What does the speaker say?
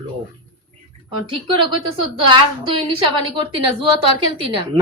ঠিক করে কইতেছ, আর দুই নিশা পানি করতি না, জুয়া তো আর খেলতি না?